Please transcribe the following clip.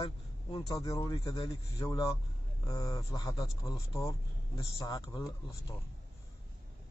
وانتظروني كذلك في جولة في لحظات قبل الفطور، نصف ساعة قبل الفطور.